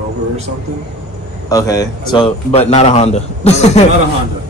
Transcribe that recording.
Rover or something. Okay, so, but not a Honda. Not a Honda.